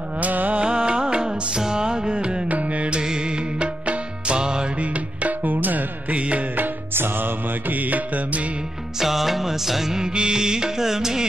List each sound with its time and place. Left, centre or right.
0.2 s music: right
0.7 s music: centre
2.5 s carnatic music: right
3.0 s music: centre
4.9 s music: right
9.0 s music: centre